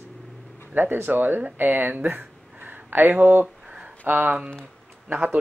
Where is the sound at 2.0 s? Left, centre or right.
Right.